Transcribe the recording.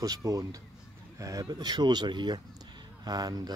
Postponed, but the shows are here, and